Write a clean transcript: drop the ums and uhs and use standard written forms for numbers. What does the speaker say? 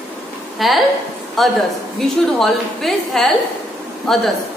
Help others. We should always help others.